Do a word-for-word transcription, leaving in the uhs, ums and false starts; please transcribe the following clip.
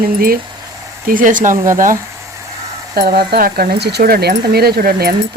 ఉంది, తీసేసినాము కదా. తర్వాత అక్కడ నుంచి చూడండి ఎంత, మీరే చూడండి ఎంత.